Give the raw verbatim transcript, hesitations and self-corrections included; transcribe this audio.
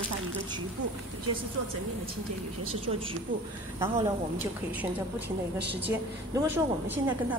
下一个局部，有些是做整脸的清洁，有些是做局部。然后呢，我们就可以选择不停的一个时间。如果说我们现在跟它。